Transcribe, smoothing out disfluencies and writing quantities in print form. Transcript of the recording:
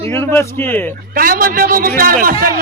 इकडून बस की. काय म्हणते बघू प्यार मास्तर.